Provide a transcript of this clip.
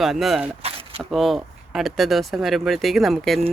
വന്നതാണ്. അപ്പോൾ അടുത്ത ദിവസം വരുമ്പോഴത്തേക്ക് നമുക്ക്.